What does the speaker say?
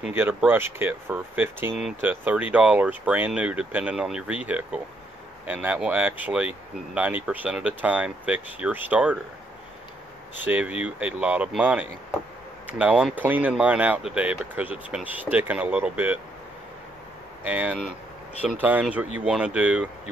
Can get a brush kit for $15 to $30 brand new, depending on your vehicle, and that will actually 90% of the time fix your starter, save you a lot of money. Now I'm cleaning mine out today because it's been sticking a little bit, and sometimes what you want to do, you